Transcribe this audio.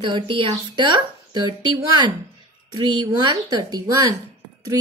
30 after 31. 3 1 31. 3.